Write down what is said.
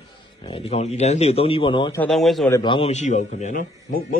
အဲဒီကောင်ဒီ lens လေးကိုသုံးကြည့်ပေါ့နော်။6တန်းခွဲဆိုတော့လည်းဘာမှမရှိပါဘူးခင်ဗျာနော်။မုတ်။